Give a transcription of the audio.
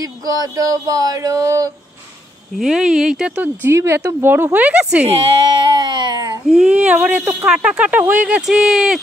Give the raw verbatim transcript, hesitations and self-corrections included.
কত বড়। এই এইটা তো জিভ এত বড় হয়ে গেছে। হ্যাঁ। আবার এত কাটা কাটা হয়ে গেছে।